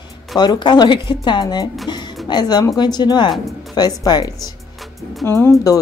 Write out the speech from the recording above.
Fora o calor que tá, né? Mas vamos continuar, faz parte. 1, 2.